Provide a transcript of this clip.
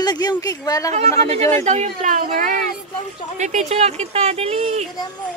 Lagi yung cake. Wala ka na Hawakan mo naman daw yung flowers. May picture lang kita, dali.